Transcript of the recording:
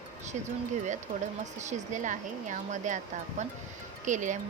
शिजवून घेऊया. थोडं मस्त शिजलेलं आहे. यामध्ये आता आपण केलेल्या.